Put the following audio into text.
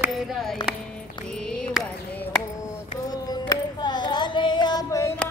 रहे। जीवन हो शुद्ध सरल अपना।